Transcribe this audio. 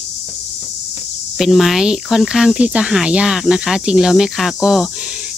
เป็นไม้ค่อนข้างที่จะหายากนะคะ จริงแล้วแม่ค้าก็